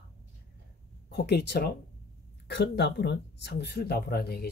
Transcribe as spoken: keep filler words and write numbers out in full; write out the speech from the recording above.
코끼리처럼 큰 나무는 상수리 나무라는 얘기죠.